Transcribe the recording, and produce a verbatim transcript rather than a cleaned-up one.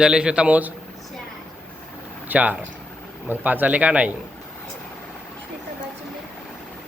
झाले श्वेता मोज? चार. मग पाच झाले का नाही? श्वेता बाजूले.